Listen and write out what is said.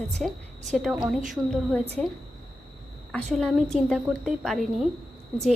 হয়েছে, সেটাও অনেক সুন্দর হয়েছে। আসলে আমি চিন্তা করতেই পারিনি যে।